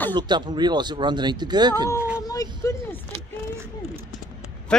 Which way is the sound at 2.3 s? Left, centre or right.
Centre.